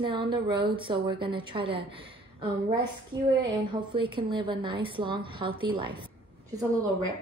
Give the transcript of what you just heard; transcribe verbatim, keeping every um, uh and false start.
On the road, so we're gonna try to um, rescue it and hopefully it can live a nice, long, healthy life. She's a little rip.